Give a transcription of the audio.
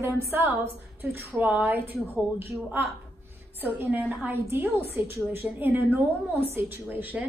Themselves to try to hold you up. So in an ideal situation, in a normal situation,